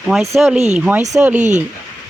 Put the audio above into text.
หอยเชอรี่ หอยเชอรี่